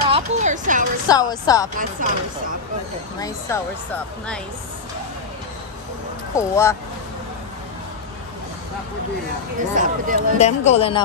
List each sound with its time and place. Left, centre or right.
0.1 s music: centre
1.0 s speech: centre
1.8 s speech: right
3.5 s speech: centre
6.3 s speech: centre
9.8 s speech: right
10.4 s speech: centre